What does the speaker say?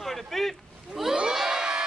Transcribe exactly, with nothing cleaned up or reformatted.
Piep!